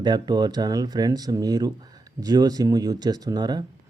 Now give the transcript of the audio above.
Back to our channel. Friends, మీరు Jio SIM use చేస్తున్నారా?